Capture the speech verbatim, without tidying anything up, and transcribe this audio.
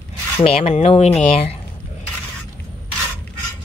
Mẹ mình nuôi nè.